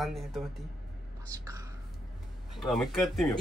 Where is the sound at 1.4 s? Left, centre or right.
Centre.